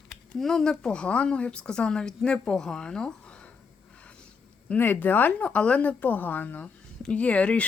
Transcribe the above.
Ну, непогано, я б сказала, навіть непогано. Не ідеально, але непогано. Є.